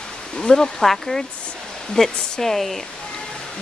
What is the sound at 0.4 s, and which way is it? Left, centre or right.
Speech, centre.